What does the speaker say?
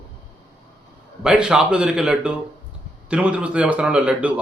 బయట షాప్లో దొరికే లడ్డు, తిరుమల తిరుపతి దేవస్థానంలో లడ్డు.